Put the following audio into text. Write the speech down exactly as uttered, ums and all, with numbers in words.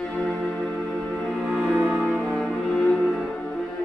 (no speech)